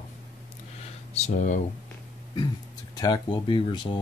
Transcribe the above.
So the attack will be